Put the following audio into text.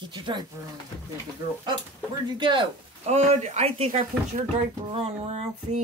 Get your diaper on, baby girl. Up, where'd you go? Oh, I think I put your diaper on, Ralphie.